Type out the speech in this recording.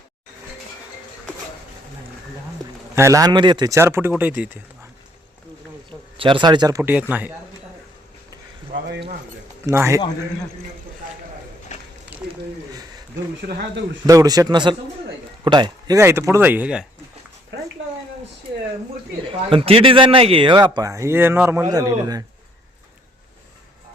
नाही, लहानमध्ये येते. 4 फुटी कुठे येते इथे? 4-4.5 फुटी येत नाही. नाही, दगडूशेठ नसेल. कुठं आहे हे? काय इथं पुढं जाई हे काय? पण ती डिझाईन नाही की हो बापा, हे नॉर्मल झाली डिझाईन.